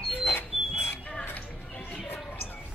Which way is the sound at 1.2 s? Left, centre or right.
Left.